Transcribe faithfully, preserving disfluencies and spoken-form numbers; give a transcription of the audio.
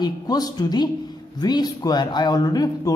Equals to the V square. I already told.